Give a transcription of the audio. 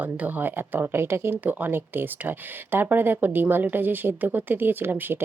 গন্ধ হয় আর তরকারিটা কিন্তু অনেক টেস্ট হয়। তারপরে দেখো ডিম আলুটা যে সেদ্ধ করতে দিয়েছিলাম সেটা।